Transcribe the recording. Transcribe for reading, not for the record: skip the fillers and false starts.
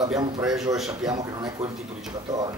L'abbiamo preso e sappiamo che non è quel tipo di giocatore.